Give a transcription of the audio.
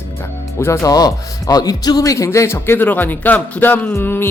오셔서 입주금이 굉장히 적게 들어가니까 부담이